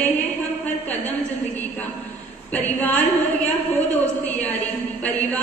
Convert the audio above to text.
हैं हम हर कदम जिंदगी का। परिवार हो या हो दोस्ती यारी, परिवार।